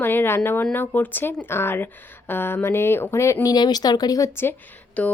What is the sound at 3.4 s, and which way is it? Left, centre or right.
Speech, left.